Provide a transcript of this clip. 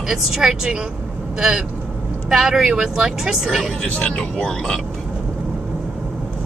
It's charging the battery with electricity. We just had to warm up.